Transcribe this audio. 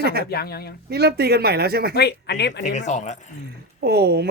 ยังยังยัง นี่เริ่มตีกันใหม่แล้วใช่ไหม เฮ้ยอันนี้ ตีไปสองแล้ว โอ้โห